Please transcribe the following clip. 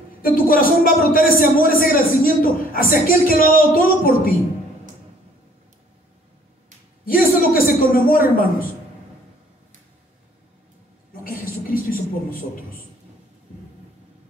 De tu corazón va a brotar ese amor, ese agradecimiento hacia aquel que lo ha dado todo por ti. Y eso es lo que se conmemora, hermanos. Lo que Jesucristo hizo por nosotros.